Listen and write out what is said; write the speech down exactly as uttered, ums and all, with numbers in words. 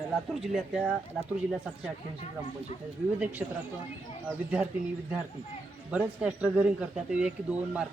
लातूर जिल्ह्यातल्या लातूर जिल्ह्यात सातशे अठ्ठ्याऐंशी ग्रामपंचायत आहेत. विविध क्षेत्रात अ, विद्यार्थिनी विद्यार्थी बरेच काय स्ट्रगलिंग करतात. एक दोन मार्क.